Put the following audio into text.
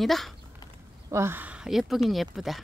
와, 예쁘긴 예쁘다.